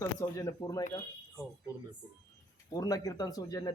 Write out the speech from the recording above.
कीर्तन सौजन्य पूर्ण आहे का? हो, पूर्ण पूर्ण. पूर्ण कीर्तन सौजन्य.